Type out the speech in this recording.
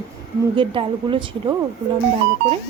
মুগের ডালগুলো ছিল ওগুলো আমি ভালো করে।